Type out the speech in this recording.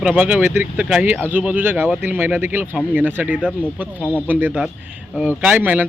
प्रभागाव्यतिरिक्त काही आजूबाजूच्या गावातील महिला देखील फॉर्म घेण्यासाठी येतात, मोफत फॉर्म आपण देतात. काय महिलांचा?